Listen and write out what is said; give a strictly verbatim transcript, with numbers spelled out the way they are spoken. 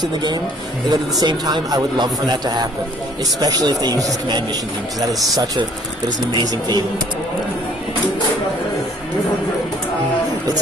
In the game, and then at the same time, I would love for that to happen, especially if they use his command mission theme, because that is such a that is an amazing theme. It's